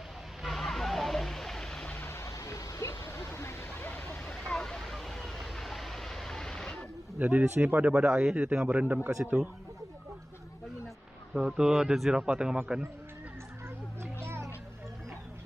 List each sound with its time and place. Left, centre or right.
0.4 s vehicle: centre
2.0 s a sound: left
3.7 s vehicle: left
4.3 s vehicle: centre
7.2 s speech: right
7.9 s speech: centre
9.2 s speech: centre
11.3 s speech: centre
12.2 s speech: centre
14.2 s music: right